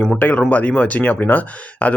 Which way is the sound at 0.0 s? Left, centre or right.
Left.